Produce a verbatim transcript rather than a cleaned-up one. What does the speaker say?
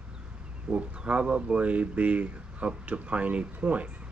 will probably be up to Piney Point.